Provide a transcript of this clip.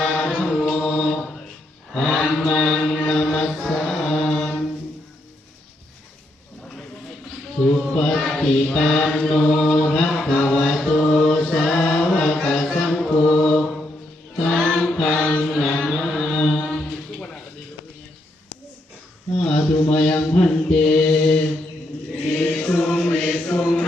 dhammo, dhammaṃ namassāmi. Supaṭipanno bhagavato sāvakasaṅgho, saṅghaṃ namāmi. Sādhu mayaṃ bhante visuṃ visuṃ